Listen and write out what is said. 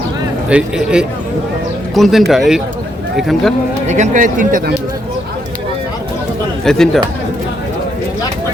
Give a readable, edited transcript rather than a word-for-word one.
এই কোন তিনটা? এই এখানকার? এখানকার এই তিনটা দাম। এই তিনটা।